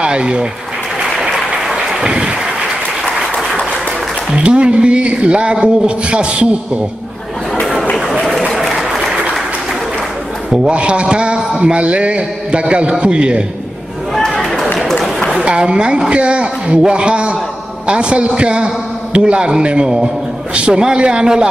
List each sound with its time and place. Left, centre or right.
0.0 s speech: right
1.2 s applause: centre
2.0 s a sound: right
3.0 s applause: centre
4.4 s a man's voice: right
8.7 s applause: centre
10.7 s a man's voice: right
14.1 s a sound: centre
15.3 s a man's voice: right